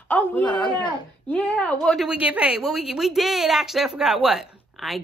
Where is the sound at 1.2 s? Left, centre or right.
Left.